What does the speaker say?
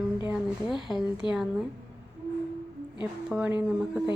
ഉണ്ടയാണിത്, ഹെൽത്തിയാണ്. എപ്പോൾ വേണമെങ്കിലും നമുക്ക്.